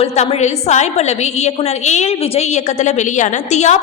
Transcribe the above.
தமிழில் சாய் பல்லவி இயக்குனர் AL Vijay இயக்கத்துல வெளியான தியா.